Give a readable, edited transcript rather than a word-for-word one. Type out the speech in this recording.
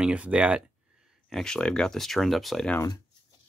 If that, actually, I've got this turned upside down.